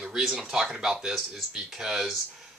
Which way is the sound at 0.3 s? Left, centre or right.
Centre.